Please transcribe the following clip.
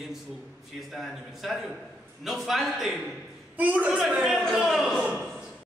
En su fiesta de aniversario. ¡No falten! ¡Puro ¡Puro experto! expertos!